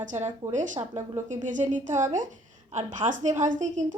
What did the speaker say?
নাড়াচাড়া করে শাপলাগুলোকে ভেজে নিতে হবে। আর ভাজতে ভাজতেই কিন্তু।